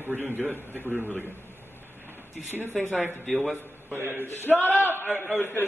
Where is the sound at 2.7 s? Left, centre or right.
Centre.